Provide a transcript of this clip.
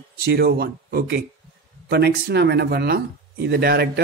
0 1. Okay, இப்போ next நாம் என்ன பண்ணலாம், இது டைரெக்டாக.